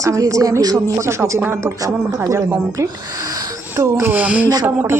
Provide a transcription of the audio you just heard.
আমি ভেজে আমি সব কটা ভেজে নেওয়ার পর আমার ভাজা কমপ্লিট। তো আমি মোটামুটি।